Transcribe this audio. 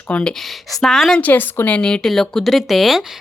స్నానం చేసుకునే నీటిలో కుదిరితే.